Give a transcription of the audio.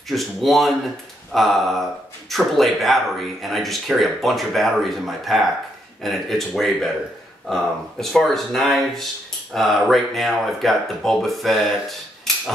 Just one AAA battery, and I just carry a bunch of batteries in my pack, and it's way better. As far as knives, right now I've got the Boba Fett.